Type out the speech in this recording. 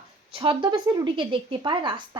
ছদ্মবেশে রুডিকে দেখতে পায় রাস্তায়।